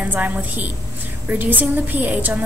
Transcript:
Enzyme with heat, reducing the pH on the